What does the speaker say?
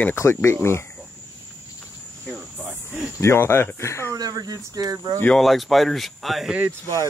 Gonna clickbait me. Terrified. You don't like? I don't ever get scared, bro. You don't like spiders? I hate spiders.